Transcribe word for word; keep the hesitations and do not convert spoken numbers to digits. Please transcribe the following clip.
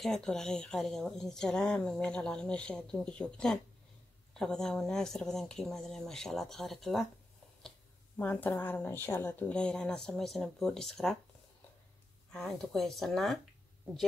Wabarakaatu. Walaalahey qaaliga, waa idin salaama meel alaala meesha adduunka joogtaan. Rabadaan wanaagsan, Rabadaan kariim aadale, maasha Allah, tabaaraka Allah. Maantana waxaan rabnaa, insha Allah, hadduu Ilaahay yiraahdo, inaan samaysano body scrub. Waxaan inta ku haysanaa.